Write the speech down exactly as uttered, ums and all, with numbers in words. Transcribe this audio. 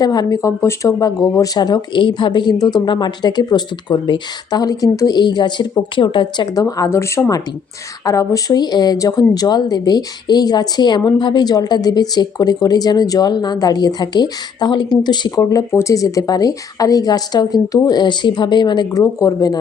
Vermi compost হোক বা গোবর সার হোক, এইভাবে কিন্তু তোমরা মাটিটাকে প্রস্তুত করবে, তাহলে কিন্তু এই গাছের পক্ষে ওটা হচ্ছে একদম আদর্শ মাটি। আর অবশ্যই যখন জল দেবে এই গাছে এমনভাবেই জলটা দেবে চেক করে করে যেন জল না দাঁড়িয়ে থাকে, তাহলে কিন্তু শিকড়গুলো পচে যেতে পারে আর এই গাছটাও কিন্তু সেভাবে মানে গ্রো করবে না।